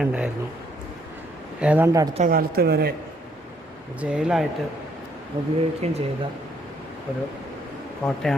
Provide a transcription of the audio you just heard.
ഉണ്ടായിരുന്നു. ഏതാണ്ട് അടുത്ത കാലത്ത് വരെ ജയിലായിട്ട് ഉപയോഗിക്കുകയും ചെയ്ത ഒരു കോട്ടയാണ്.